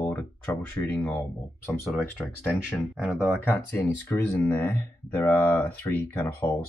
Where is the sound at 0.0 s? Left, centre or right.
Left.